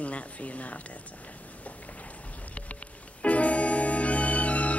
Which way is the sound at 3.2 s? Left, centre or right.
Left.